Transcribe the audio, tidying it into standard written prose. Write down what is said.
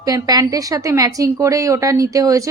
প্যান্টের সাথে ম্যাচিং করেই ওটা নিতে হয়েছে।